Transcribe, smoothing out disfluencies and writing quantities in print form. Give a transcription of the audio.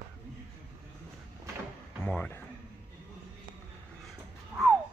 Mud.